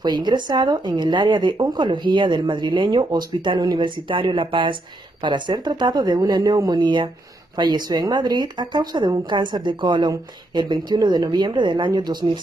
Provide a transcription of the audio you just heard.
Fue ingresado en el área de oncología del madrileño Hospital Universitario La Paz para ser tratado de una neumonía. Falleció en Madrid a causa de un cáncer de colon el 21 de noviembre del año 2000.